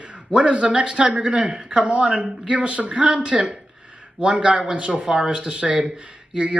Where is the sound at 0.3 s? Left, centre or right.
Right.